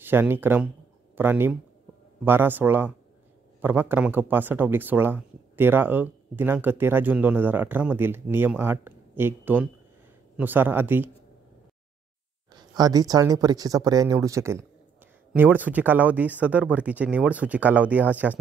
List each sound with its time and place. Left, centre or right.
0.0 s speech: centre
12.5 s speech: centre